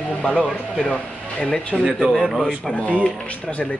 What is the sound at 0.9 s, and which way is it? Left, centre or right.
Speech, left.